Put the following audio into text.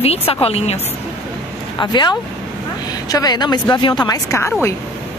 20 sacolinhas. Avião? Deixa eu ver. Não, mas esse do avião tá mais caro, ui.